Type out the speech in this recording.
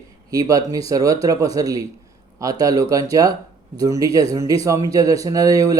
ही बातमी सर्वत्र पसरली. आता लोकांच्या झुंडीच्या झुंडी स्वामींच्या दर्शनाला येऊ.